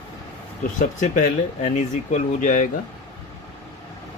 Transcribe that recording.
तो सबसे पहले n is equal हो जाएगा।